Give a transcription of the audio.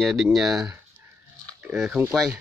Định không quay.